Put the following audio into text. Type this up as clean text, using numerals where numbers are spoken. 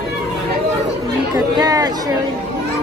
Look at that, Shelly.